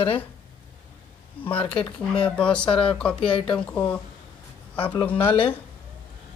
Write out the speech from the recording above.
करें। मार्केट में बहुत सारा कॉपी आइटम को आप लोग ना लें।